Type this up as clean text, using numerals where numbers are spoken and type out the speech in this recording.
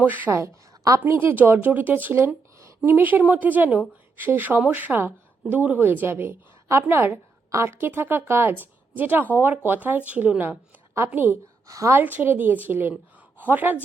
সমস্যায় আপনি যে জর্জরিত ছিলেন, নিমেষের মধ্যে যেন সেই সমস্যা দূর হয়ে যাবে। আপনার আটকে থাকা কাজ যেটা হওয়ার কথাই ছিল না, আপনি হাল ছেড়ে দিয়েছিলেন, হঠাৎ।